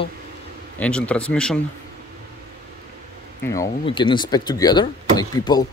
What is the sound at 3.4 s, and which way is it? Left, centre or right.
Speech, centre.